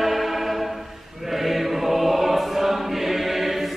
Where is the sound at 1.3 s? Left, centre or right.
Centre.